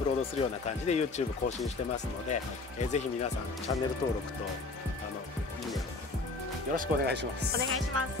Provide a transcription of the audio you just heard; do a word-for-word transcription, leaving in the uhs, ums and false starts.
プロードするような感じで YouTube 更新してますので、えー、ぜひ皆さんチャンネル登録とあのいいねをよろしくお願いします。お願いします。